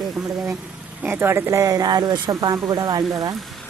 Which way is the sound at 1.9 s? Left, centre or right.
Right.